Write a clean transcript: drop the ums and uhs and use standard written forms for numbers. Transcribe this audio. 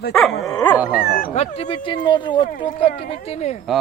ಕಟ್ಟಿ ಬಿಟ್ಟಿನಿ ನೋಡ್ರಿ, ಒಟ್ಟು ಕಟ್ಟಿ ಬಿಟ್ಟಿನಿ.